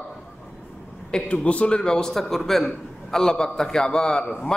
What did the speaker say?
একটু গোসলের ব্যবস্থা করবেন। আল্লাহ পাক তাকে আবার।